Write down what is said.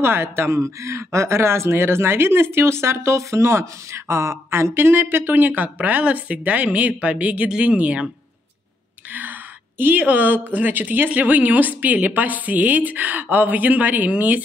Бывают там разные разновидности у сортов, но ампельная петуния, как правило, всегда имеет побеги длиннее. И, значит, если вы не успели посеять в январе месяце,